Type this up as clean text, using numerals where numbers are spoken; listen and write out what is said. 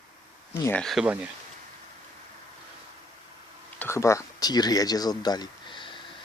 Nie, chyba nie. To chyba tir jedzie z oddali.